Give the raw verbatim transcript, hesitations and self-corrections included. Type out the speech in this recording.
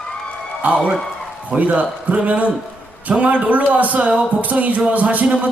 아, 오늘 거의 다 그러면은 정말 놀러 왔어요. 곡성이 좋아서 하시는 분.